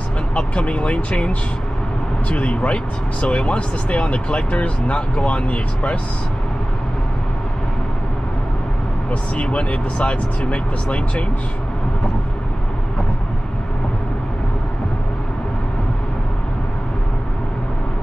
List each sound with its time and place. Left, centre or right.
0.3 s speech: left
9.1 s speech: left